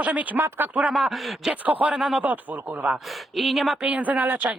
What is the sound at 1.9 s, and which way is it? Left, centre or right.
Speech, centre.